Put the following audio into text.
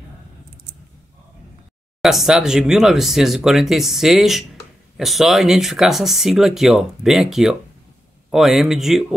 Caçada de 1946, é só identificar essa sigla aqui, ó, bem aqui, ó, OM de